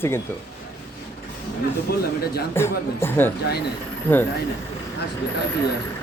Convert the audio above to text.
কিন্তু। আমি তো বললাম এটা জানতে পারবেন, যায় নাই, যায় নাই, আসবে, কালকেই আসবে।